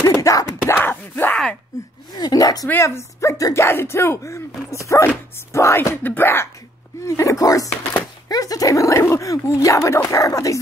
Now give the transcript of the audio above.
Next we have Inspector Gadget 2. It's front, spy, the back. And of course, here's the tape and label. Yeah, but don't care about these.